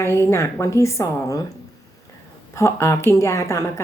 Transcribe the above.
หนักวันที่2เพราะกินยาตามอาการ